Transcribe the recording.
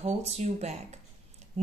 Holds you back.